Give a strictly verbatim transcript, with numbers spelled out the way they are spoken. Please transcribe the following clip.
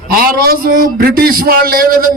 ఆ రోజు బ్రిటిష్ వాళ్ళు ఏ విధంగా.